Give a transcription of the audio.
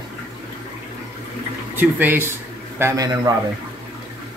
Two-Face, Batman and Robin.